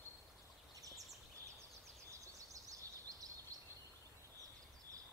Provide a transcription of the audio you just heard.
(no speech)